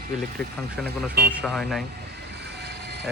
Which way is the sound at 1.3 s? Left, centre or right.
Centre.